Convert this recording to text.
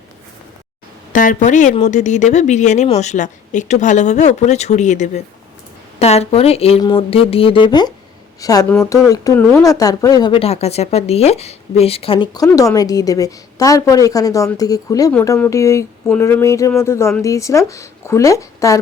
তারপরে এর মধ্যে দিয়ে দেবে বিরিয়ানি মশলা, একটু ভালোভাবে ওপরে ছড়িয়ে দেবে। তারপরে এর মধ্যে দিয়ে দেবে স্বাদ মতো একটু নুন, আর তারপরে এভাবে ঢাকা চাপা দিয়ে বেশ খানিকক্ষণ দমে দিয়ে দেবে। তারপরে এখানে দম থেকে খুলে মোটামুটি ওই 15 মিনিটের মতো দম দিয়েছিলাম, খুলে।